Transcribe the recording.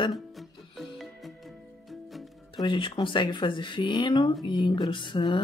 Então, a gente consegue fazer fino e engrossando.